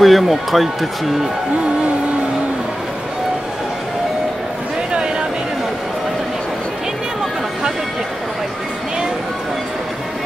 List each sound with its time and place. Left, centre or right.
0.0 s speech: centre